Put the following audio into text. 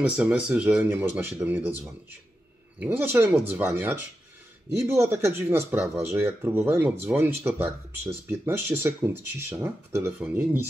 SMS-y, że nie można się do mnie dodzwonić. No, zacząłem odzwaniać i była taka dziwna sprawa, że jak próbowałem oddzwonić, to tak, przez 15 sekund cisza w telefonie, nic.